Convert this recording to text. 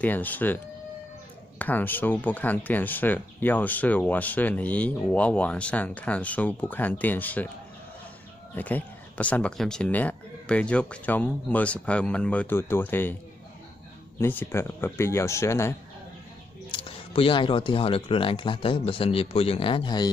电视。看书不看电视。要是我是你，我晚上看书不看电视。OK បើសិនបើខ្ញុំជាអ្នកពេលយប់ខ្ញុំមើលសៀវភៅមិនមើលទូរទស្សន៍ទេនេះជាពាក្យ要是ណាពួកយើងអាចរកឧទាហរណ៍ដោយខ្លួនឯងខ្លះទៅបើសិនជាពួកយើងអាចហើយ។